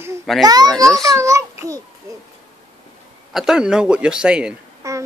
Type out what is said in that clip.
My name's Relentless. I don't know what you're saying.